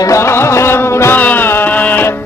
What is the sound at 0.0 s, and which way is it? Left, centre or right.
Music, left.